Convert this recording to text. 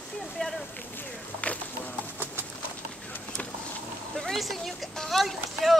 See them better from here. The reason how you can tell.